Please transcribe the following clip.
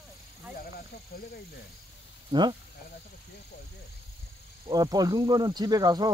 어? 벌건 거는 집에 가서.